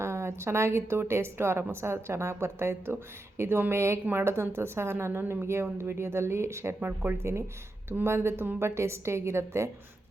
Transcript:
ಚೆನ್ನಾಗಿತ್ತು ಟೇಸ್ಟು, ಆರಾಮ ಸಹ ಚೆನ್ನಾಗಿ ಬರ್ತಾಯಿತ್ತು. ಇದು ಒಮ್ಮೆ ಹೇಗೆ ಮಾಡೋದಂತ ಸಹ ನಾನು ನಿಮಗೆ ಒಂದು ವಿಡಿಯೋದಲ್ಲಿ ಶೇರ್ ಮಾಡ್ಕೊಳ್ತೀನಿ. ತುಂಬ ಅಂದರೆ ತುಂಬ ಟೇಸ್ಟಿಯಾಗಿರುತ್ತೆ.